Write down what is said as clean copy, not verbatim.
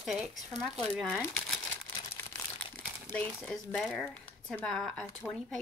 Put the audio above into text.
Sticks for my glue gun. These is better to buy a 20